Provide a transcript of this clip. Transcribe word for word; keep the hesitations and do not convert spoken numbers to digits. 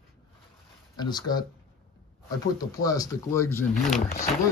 And it's got, I put the plastic legs in here. So